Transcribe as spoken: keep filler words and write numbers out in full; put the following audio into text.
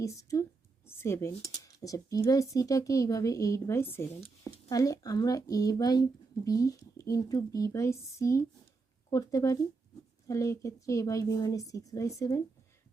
Is to seven. আচ্ছা, B by সিটাকে এইভাবে eight by seven. তাহলে আমরা A by B into B by C করতে পারি। তাহলে এক্ষেত্রে এ বাই বি মানে six by seven.